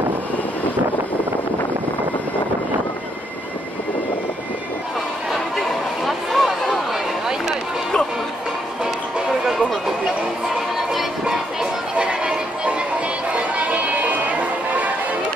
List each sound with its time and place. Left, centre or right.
5.3 s a sound: centre
12.0 s music: right
13.3 s music: right